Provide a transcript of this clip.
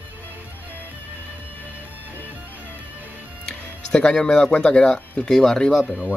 Este cañón me he dado cuenta que era el que iba arriba, pero bueno.